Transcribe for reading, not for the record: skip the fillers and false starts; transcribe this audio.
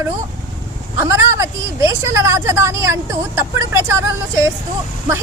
అమరావతి వేశ్యల రాజధాని అంటూ తప్పుడు ప్రచారాలు చేస్తూ.